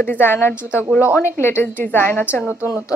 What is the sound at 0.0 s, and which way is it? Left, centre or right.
Speech, left.